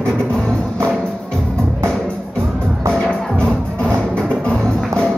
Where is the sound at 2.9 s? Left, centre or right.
Centre.